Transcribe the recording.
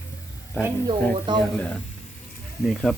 เป็นอยู่ตรง เหนือนี่ครับ